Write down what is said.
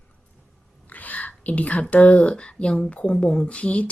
Indicator ยังคงบ่งชี้